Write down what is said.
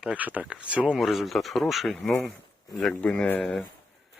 Так що так, в цілому результат хороший, ну, якби не.